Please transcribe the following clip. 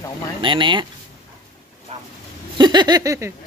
Né né.